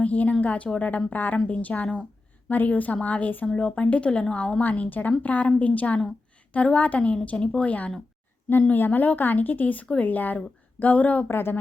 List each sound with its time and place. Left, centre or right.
0.0 s a woman's voice: left
4.6 s a woman's voice: left
11.3 s speech: left